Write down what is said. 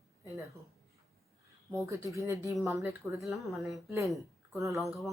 এই দেখো, মৌকে টিফিনে ডিম আমলেট করে দিলাম, মানে প্লেন, কোনো লঙ্কা।